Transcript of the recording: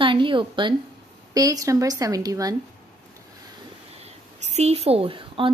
Kindly open page number 71. C4. On